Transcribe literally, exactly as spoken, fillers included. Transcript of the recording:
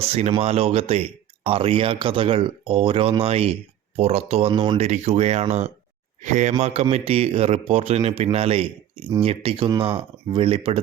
Cinema ലോകത്തെ അറിയാക്കഥകൾ ഓരോന്നായി പുറത്തു വന്നുകൊണ്ടിരിക്കുകയാണ്. ഹേമ കമ്മിറ്റി റിപ്പോർട്ടിന് പിന്നാലെ ഞെട്ടിക്കുന്ന വെളിപ്പെടുത്തൽ.